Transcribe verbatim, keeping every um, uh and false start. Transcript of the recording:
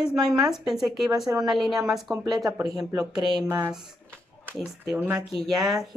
No hay más, pensé que iba a ser una línea más completa, por ejemplo, cremas, este, un maquillaje.